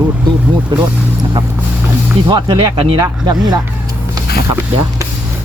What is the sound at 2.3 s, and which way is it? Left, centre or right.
Speech, right.